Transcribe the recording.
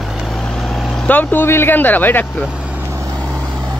तो अब two wheel के अंदर है भाई ट्रैक्टर।